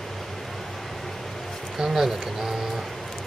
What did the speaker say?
考えなきゃな。